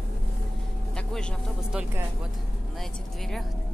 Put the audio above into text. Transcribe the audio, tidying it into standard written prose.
Такой же автобус, только вот на этих дверях.